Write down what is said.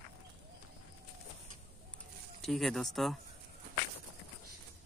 ठीक है दोस्तों।